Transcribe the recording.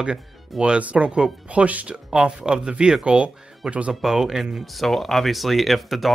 Was quote unquote pushed off of the vehicle, which was a boat, and so obviously if the dog